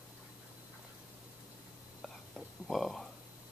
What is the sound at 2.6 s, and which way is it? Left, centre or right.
Speech, centre.